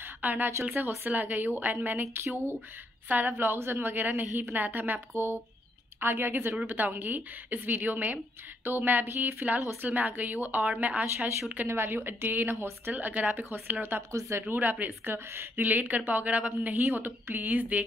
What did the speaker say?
अरुणाचल से हॉस्टल आ गई हूँ एंड मैंने क्यों सारा व्लॉग्स वगैरह नहीं बनाया था, मैं आपको आगे आगे ज़रूर बताऊंगी इस वीडियो में। तो मैं अभी फ़िलहाल हॉस्टल में आ गई हूँ और मैं आज शायद शूट करने वाली हूँ a day in a hostel. अगर आप एक हॉस्टलर हो तो आपको ज़रूर आप इसका रिलेट कर पाओ, अगर आप नहीं हो तो प्लीज़ देख।